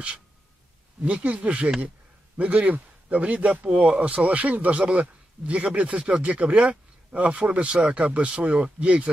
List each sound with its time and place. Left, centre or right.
1.0 s speech: right